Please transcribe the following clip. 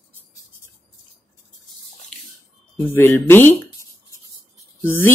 will be 0.